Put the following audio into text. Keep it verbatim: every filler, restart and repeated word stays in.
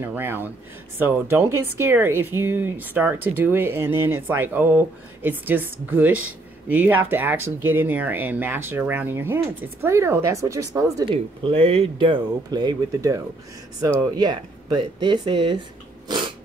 Around. So don't get scared if you start to do it and then it's like, oh, it's just gush. You have to actually get in there and mash it around in your hands. It's Play-Doh. That's what you're supposed to do. Play-Doh. Play with the dough. So yeah, but this is